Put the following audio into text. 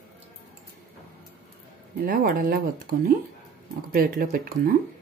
ఇలా వడల్లా వత్తుకొని ఒక ప్లేట్లో పెట్టుకుందాం.